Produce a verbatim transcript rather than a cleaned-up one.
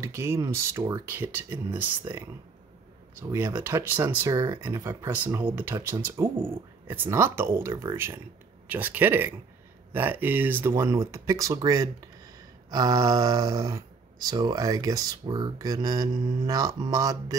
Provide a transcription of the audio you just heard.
Game Store kit in this thing. So we have a touch sensor, and if I press and hold the touch sensor, ooh, it's not the older version. Just kidding. That is the one with the pixel grid. Uh, so I guess we're gonna not mod this.